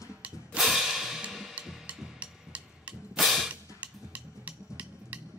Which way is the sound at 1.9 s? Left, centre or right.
Centre.